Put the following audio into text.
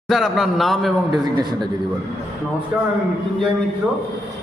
Sir, আপনার নাম এবং ডেজিগনেশনটা যদি বলেন। নমস্কার, আমি মৃত্যুঞ্জয় মিত্র।